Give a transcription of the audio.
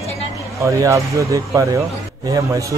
और ये आप जो देख पा रहे हो, ये है मैसूर।